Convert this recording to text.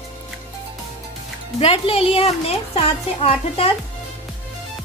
Bread ले लिया हमने 7 से 8 अदद।